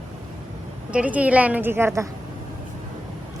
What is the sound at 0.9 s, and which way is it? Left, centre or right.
Speech, centre.